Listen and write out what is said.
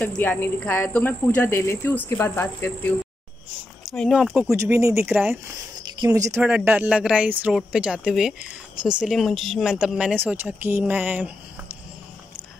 तक दिया नहीं दिखाया, तो मैं पूजा दे लेती हूँ, उसके बाद बात करती हूँ। I know आपको कुछ भी नहीं दिख रहा है क्योंकि मुझे थोड़ा डर लग रहा है इस रोड पे जाते हुए, तो इसलिए मैंने सोचा कि मैं।